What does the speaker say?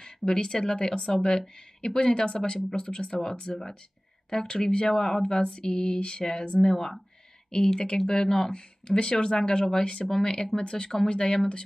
Byliście dla tej osoby i później ta osoba się po prostu przestała odzywać. Tak? Czyli wzięła od Was i się zmyła. I tak jakby, no, wy się już zaangażowaliście, bo my, jak my coś komuś dajemy, to się